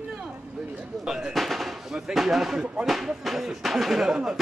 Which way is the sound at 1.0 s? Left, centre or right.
Centre.